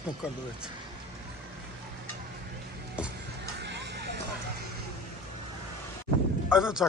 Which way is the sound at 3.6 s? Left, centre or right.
Right.